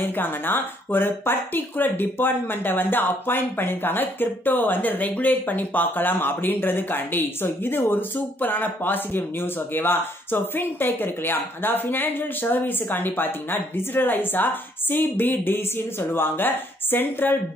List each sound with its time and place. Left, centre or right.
0.0 s speech: left